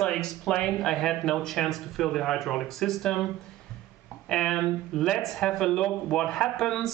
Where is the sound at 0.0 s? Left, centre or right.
Centre.